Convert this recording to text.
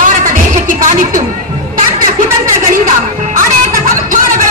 ಭಾರತ ದೇಶಕ್ಕೆ ಕಾಲಿಟ್ಟು ತಂತ್ರ ಕುತಂತ್ರಗಳಿಂದ ಅನೇಕ ಸಂಸ್ಥಾನಗಳ.